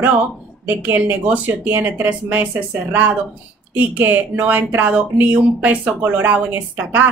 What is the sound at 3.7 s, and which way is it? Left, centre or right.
A woman's voice, right.